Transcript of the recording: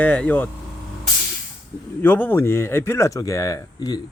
요 부분이 A pillar 쪽에 이게.